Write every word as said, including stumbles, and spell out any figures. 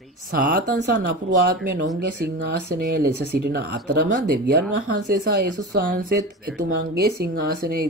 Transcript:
සාතන් සහ නපුරු ආත්මයන් ඔවුන්ගේ සිංහාසනය ලෙස සිටින අතරම දෙවියන් වහන්සේ සහ යේසුස් වහන්සේත් එතුමන්ගේ සිංහාසනය.